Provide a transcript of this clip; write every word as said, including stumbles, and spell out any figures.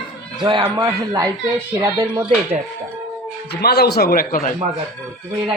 জয়, আমার লাইফে সেরাদের মধ্যে এটা একটা। যে মাজা উষা করে এক কথায়। মাজার গরু। তুমি এর।